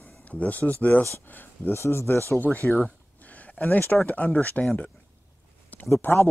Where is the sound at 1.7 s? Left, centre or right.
Left.